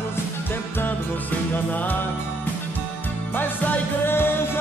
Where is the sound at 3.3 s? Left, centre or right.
Left.